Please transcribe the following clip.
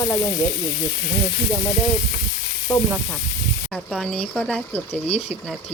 เรายังเหลืออีกอยู่ถุงหนึ่งที่ยังไม่ได้ ต้มนะคะ ตอนนี้ก็ได้เกือบจะ 20 นาที